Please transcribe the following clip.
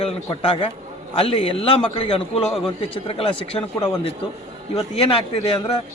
ಕೊಟ್ಟಾಗ ಅಲ್ಲಿ ಎಲ್ಲ ಮಕ್ಕಳಿಗೆ ಅನುಕೂಲವಾಗುವಂತೆ ಚಿತ್ರಕಲಾ ಶಿಕ್ಷಣ ಕೂಡ ಒಂದಿತ್ತು. ಇವತ್ತು ಏನಾಗ್ತಿದೆ ಅಂದ್ರೆ.